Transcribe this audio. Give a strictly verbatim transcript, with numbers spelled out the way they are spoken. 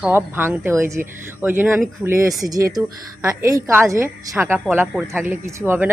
সব ভাঙতে হয়েছে, ওই জন্য আমি খুলে এসেছি। যেহেতু এই কাজে শাঁখা পলা পরে থাকলে কিছু হবে না।